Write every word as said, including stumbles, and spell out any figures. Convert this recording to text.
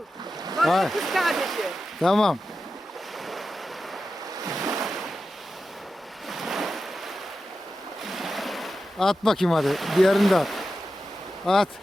Sonra kız kardeşi. Tamam. At bakayım hadi. Diğerini de at. At.